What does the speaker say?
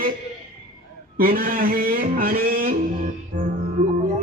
येणार आहे आणि.